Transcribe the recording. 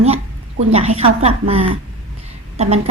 เนี่ยคุณอยากให้เขากลับมา แต่มัน